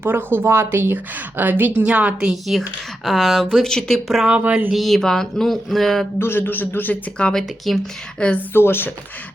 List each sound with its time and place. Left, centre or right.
0.0 s a woman's voice: right
2.2 s a woman's voice: centre
4.1 s speech: centre
4.4 s a woman's voice: right
4.7 s a woman's voice: centre
6.1 s a man's voice: left
7.2 s speech: centre
7.7 s a woman's voice: centre
8.2 s speech: centre
8.5 s speech: left